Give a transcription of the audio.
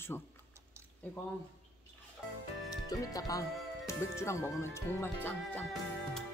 이거 좀 이따가 맥주랑 먹으면 정말 짱.